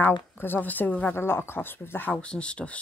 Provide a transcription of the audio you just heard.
Now, because obviously we've had a lot of costs with the house and stuff.